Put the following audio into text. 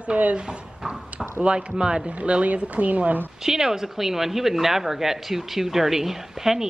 This is like mud. Lily is a clean one. Chino is a clean one. He would never get too, too dirty. Penny.